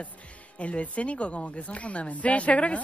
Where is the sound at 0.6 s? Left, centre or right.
Left.